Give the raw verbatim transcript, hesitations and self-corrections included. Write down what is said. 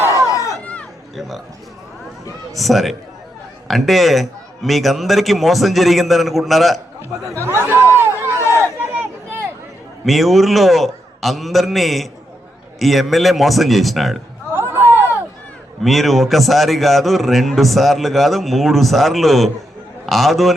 సరే, అంటే మీకందరికీ మోసం జరిగిందని అనుకుంటున్నారా? మీ ఊర్లో అందరినీ ఈ ఎమ్మెల్యే మోసం చేసినాడు. మీరు ఒకసారి కాదు, రెండు సార్లు కాదు, మూడు సార్లు ఆదోని.